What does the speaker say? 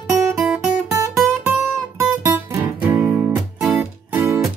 (no speech)